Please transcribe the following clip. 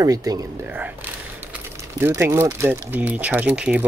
Everything in there. Do take note that the charging cable